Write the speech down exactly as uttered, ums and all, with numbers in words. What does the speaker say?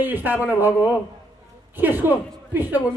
स्थापना भएको हो। त्यसको पृष्ठभूमि।